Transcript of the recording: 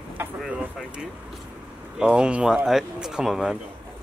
Very well, thank you. Oh my, come on, man.